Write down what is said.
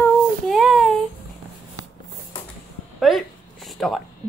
Yay! Ready? Start.